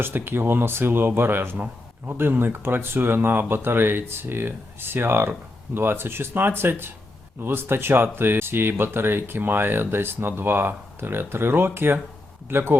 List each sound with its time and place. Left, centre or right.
0.0 s speech: right